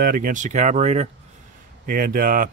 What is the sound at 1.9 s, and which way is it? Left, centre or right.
Speech, right.